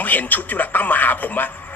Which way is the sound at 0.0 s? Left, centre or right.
Left.